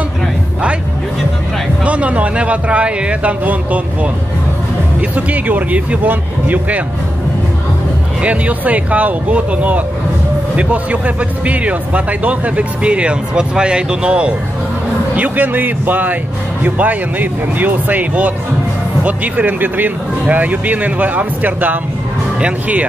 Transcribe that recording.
Try. I? You did not try. No, I never try. I don't want, don't want. It's okay, Georgi, if you want, you can. And you say how good or not. Because you have experience, but I don't have experience. That's why I don't know. You can eat, buy. You buy and eat, and you say what difference between you been in Amsterdam and here.